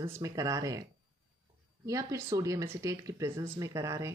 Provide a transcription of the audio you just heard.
में करा रहे हैं या फिर सोडियम एसीटेट की प्रेजेंस में करा रहे हैं।